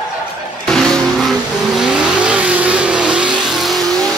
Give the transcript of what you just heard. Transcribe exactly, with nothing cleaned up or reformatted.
(no speech)